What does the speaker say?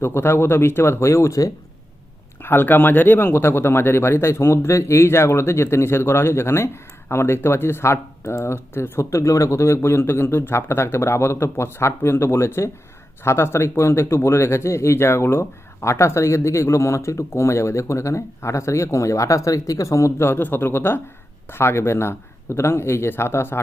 তো কোথাও কোথাও বৃষ্টিপাত হয়েওছে, হালকা মাঝারি এবং কোথাও কোথাও মাঝারি ভারী। তাই সমুদ্রের এই জায়গাগুলোতে যেতে নিষেধ করা হয়েছে, যেখানে আমরা দেখতে পাচ্ছি যে 60-70 কিলোমিটার গতিবেগ পর্যন্ত কিন্তু ঝাপটা থাকতে পারে। আপাতত 60 পর্যন্ত বলেছে, 27 তারিখ পর্যন্ত একটু বলে রেখেছে এই জায়গাগুলো। 28 তারিখের দিকে এগুলো মনে হচ্ছে একটু কমে যাবে। দেখুন এখানে 28 তারিখে কমে যাবে। 28 তারিখ থেকে সমুদ্রে হয়তো সতর্কতা থাকবে না। সুতরাং এই যে 27।